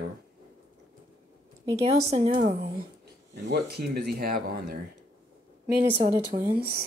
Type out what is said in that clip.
Miguel Sano. And what team does he have on there? Minnesota Twins.